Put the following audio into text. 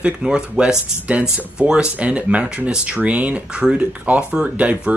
Northwest's dense forest and mountainous terrain could offer diverse